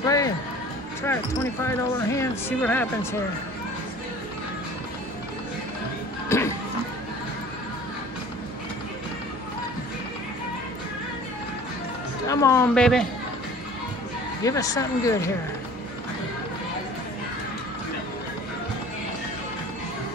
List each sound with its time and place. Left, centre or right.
0.0 s music: centre
1.0 s speech: centre
6.2 s music: centre
12.3 s speech: centre
14.4 s speech: centre